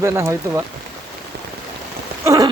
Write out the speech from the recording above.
না হয়তো বা।